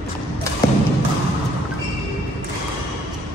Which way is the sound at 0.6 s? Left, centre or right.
Centre.